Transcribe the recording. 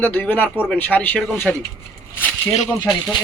ধুইবেন আর পরবেন শাড়ি, সেরকম শাড়ি, সেরকম শাড়ি। তো।